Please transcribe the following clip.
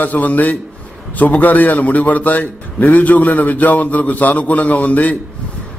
ఉంది. శుభకార్యాలు ముడిపడతాయి. నిరుద్యోగులైన విద్యావంతులకు సానుకూలంగా ఉంది.